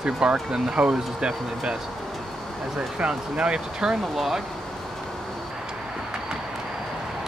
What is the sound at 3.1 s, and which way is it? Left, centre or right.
Speech, right.